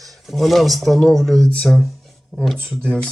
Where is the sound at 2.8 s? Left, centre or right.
Centre.